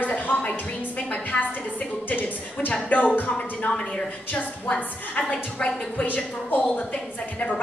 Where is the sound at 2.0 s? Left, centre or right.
Left.